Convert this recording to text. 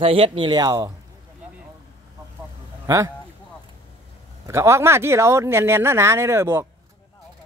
ถ้าเฮ็ดนี่แล้ว ฮะ ก็ออกมาที่เราแน่นๆ หนาๆ นี่เลยบวก